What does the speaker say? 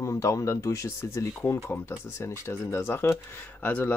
mit dem Daumen dann durch das Silikon kommt. Das ist ja nicht der Sinn der Sache. Also